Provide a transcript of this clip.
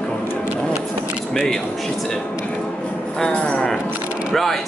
It's me, I'm shit at it. Right,